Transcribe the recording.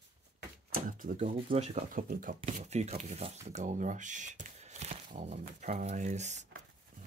After the Gold Rush, I've got a few copies of After the Gold Rush. All on the Prize.